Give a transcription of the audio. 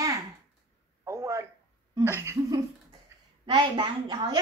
Ủa quên. Đây bạn hỏi.